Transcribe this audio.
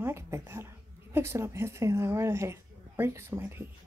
I can pick that up. He picks it up and hits me like right in the face, breaks my teeth.